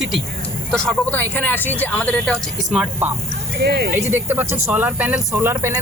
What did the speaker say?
City. তো সর্বপ্রথম এখানে আসি যে আমাদের এটা হচ্ছে স্মার্ট পাম্প। এই যে দেখতে পাচ্ছেন সোলার প্যানেল।